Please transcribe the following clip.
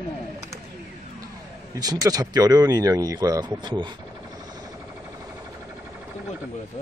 이 진짜 잡기 어려운 인형이 이거야, 코코. 동글동글해서.